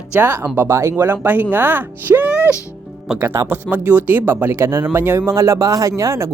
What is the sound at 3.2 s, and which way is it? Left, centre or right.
Speech, right.